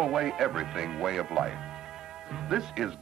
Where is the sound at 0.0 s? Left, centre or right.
Centre.